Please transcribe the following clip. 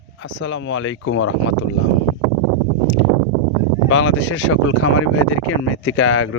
আসসালামু আলাইকুম রহমতুল্লাহ। বাংলাদেশের সকল খামারি ভাইদেরকে মৃত্তিকা অ্যাগ্রো।